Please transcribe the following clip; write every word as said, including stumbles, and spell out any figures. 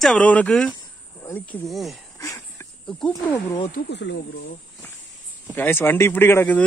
Bro உனக்கு வலிக்குது. கூப்பிடுங்க ப்ரோ, தூக்க சொல்லுங்க ப்ரோ. கைஸ் வண்டி இப்படி கிடக்குது.